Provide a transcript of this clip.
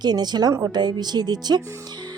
এনেছিলাম, ওটাই বিছিয়ে দিচ্ছি।